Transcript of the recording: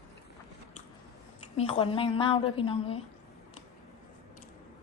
มีขนแมงเม่าด้วยพี่น้องเลย